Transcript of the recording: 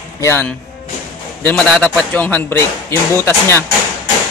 Yan. Diyan matatapat yung handbrake, yung butas niya.